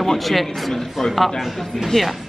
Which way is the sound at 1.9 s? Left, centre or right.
Left.